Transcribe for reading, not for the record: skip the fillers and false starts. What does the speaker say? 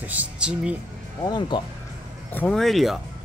七味。あ、なんかこのエリア。